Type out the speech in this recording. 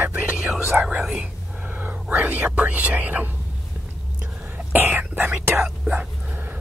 Videos, I really, really appreciate them. And let me tell.